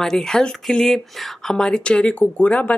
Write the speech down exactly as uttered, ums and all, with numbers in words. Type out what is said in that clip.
हमारे हेल्थ के लिए, हमारे चेहरे को गोरा।